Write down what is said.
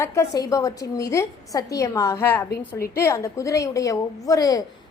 பறக்க செய்பவற்றின் மீது சத்தியமாக அப்படின்னு சொல்லிட்டு அந்த குதிரையுடைய ஒவ்வொரு